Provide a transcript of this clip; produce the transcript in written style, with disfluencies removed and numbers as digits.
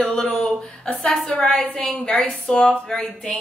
A little accessorizing, very soft, very dainty.